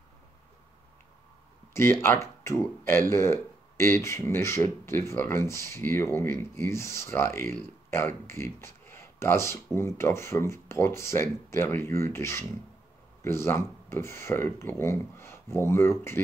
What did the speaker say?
Die aktuelle ethnische Differenzierung in Israel ergibt, dass unter 5% der jüdischen Gesamtbevölkerung womöglich.